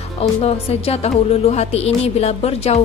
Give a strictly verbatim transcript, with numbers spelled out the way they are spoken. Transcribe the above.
Allah saja tahu luluh hati ini bila berjauh.